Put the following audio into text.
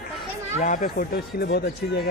यहाँ पे फोटोज़ के लिए बहुत अच्छी जगह।